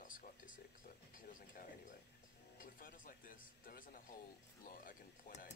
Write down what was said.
Scott Disick, but he doesn't count anyway. With photos like this, there isn't a whole lot I can point out.